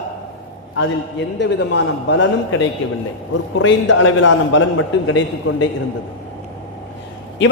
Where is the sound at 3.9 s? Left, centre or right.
Left.